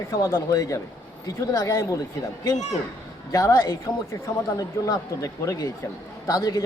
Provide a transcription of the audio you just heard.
সমাধান হয়ে যাবে। কিছুদিন আগে আমি বলেছিলাম, কিন্তু যারা এই সমস্যার সমাধানের জন্য আত্মত্যাগ করে গিয়েছেন তাদেরকে।